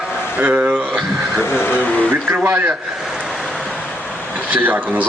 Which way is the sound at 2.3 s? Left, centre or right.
Right.